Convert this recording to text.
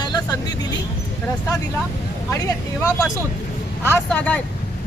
संधी दिली, रस्ता दिला आणि तेव्हापासून आज तागायत.